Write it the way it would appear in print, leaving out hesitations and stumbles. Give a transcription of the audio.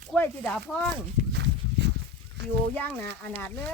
กล้วยธิดาพร อยู่ย่างหนาอนาถเลย